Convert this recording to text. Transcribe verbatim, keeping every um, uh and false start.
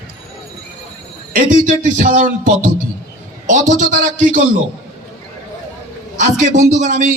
এটি তো একটি সাধারণ পদ্ধতি, অথচ তারা কি করলো? আজকে বন্ধুগণ, আমি।